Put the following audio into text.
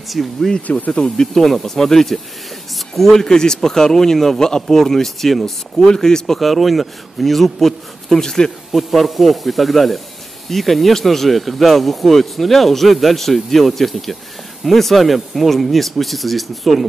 Выйти вот этого бетона, посмотрите, сколько здесь похоронено в опорную стену, сколько здесь похоронено внизу, в том числе под парковку и так далее. И, конечно же, когда выходит с нуля, уже дальше дело техники. Мы с вами можем вниз спуститься здесь в сторону.